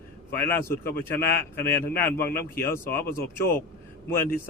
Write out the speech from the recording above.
ไฟต์ล่าสุดก็ไปชนะคะแนนทางด้านวังน้ำเขียวสอประสบโชค เมื่อวันที่